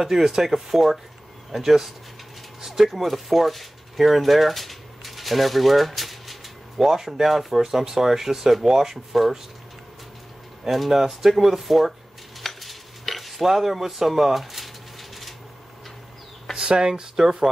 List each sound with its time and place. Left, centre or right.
0.0 s speech: centre
10.7 s speech: centre
12.4 s cutlery: centre
16.5 s speech: right